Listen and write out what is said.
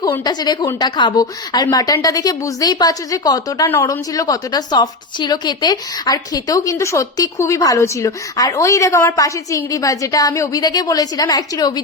কোনটা ছেড়ে কোনটা খাবো। আর মাটনটা দেখে বুঝতেই পারছো যে কতটা নরম ছিল, কতটা সফট ছিল খেতে। আর খেতেও কিন্তু সত্যি খুবই ভালো ছিল। আর ওই দেখো আমার পাশে চিংড়ি মাছ, যেটা আমি অভিদাকে বলেছিলাম, অ্যাকচুয়ালি।